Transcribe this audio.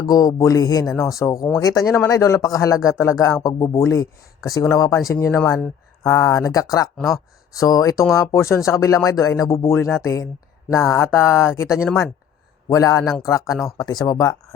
Bulihin, ano. So kung makita niyo naman, idol, napakahalaga talaga ang pagbubuli kasi kung napapansin niyo naman, nagka-crack, no. So ito nga portion sa kabila, mga idol, ay nabubuli natin na at kita niyo naman wala nang crack, ano, pati sa baba.